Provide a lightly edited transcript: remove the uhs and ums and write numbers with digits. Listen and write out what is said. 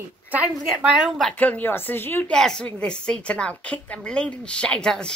Time to get my own back on you. I says, you dare swing this seat and I'll kick the bleeding shite out of